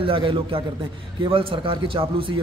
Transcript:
जाएगा ये लोग क्या करते हैं। केवल सरकार की चापलूसी ये।